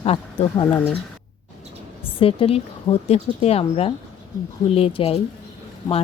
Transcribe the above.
আত্মহননে। Settle হতে হতে আমরা ভুলে যাই।